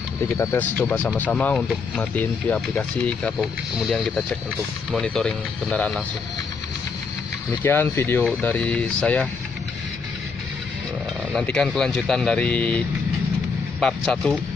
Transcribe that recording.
Nanti kita tes coba sama-sama untuk matiin via aplikasi, atau kemudian kita cek untuk monitoring kendaraan langsung. Demikian video dari saya. Nantikan kelanjutan dari part 1.